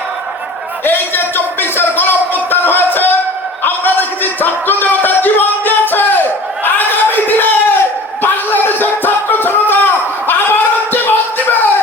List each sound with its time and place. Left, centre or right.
0.9 s speech: left
3.6 s a sound: left
8.2 s music: left